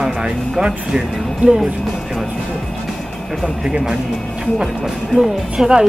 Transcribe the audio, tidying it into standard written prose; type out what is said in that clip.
라인과 주제별로 이루어진 것 같아가지고 약간 되게 많이 참고가 될 것 같은데. 네, 제가.